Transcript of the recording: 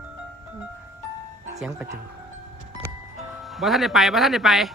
เสียงประตู บ่ท่านได้ไปบ่ท่านได้ไป